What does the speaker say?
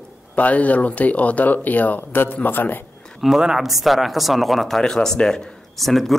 Baadida luntay oo dal iyo dad maqan ah. Mudane Cabdisataar, aan kasoo noqono taariikhdaas dheer sanad.